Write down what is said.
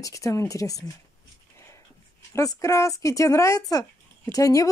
Там интересные. Раскраски. Тебе нравится? У тебя не было?